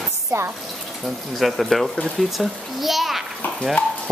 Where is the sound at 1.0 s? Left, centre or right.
Centre.